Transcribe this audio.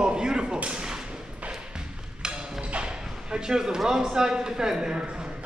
Beautiful. I chose the wrong side to defend there.